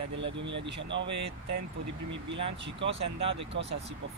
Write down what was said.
Del 2019, tempo di primi bilanci, cosa è andato e cosa si può